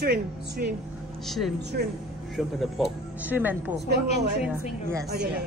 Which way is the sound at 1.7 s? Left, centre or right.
Right.